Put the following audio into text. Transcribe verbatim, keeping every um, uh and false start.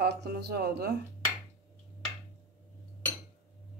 Tatlımız oldu.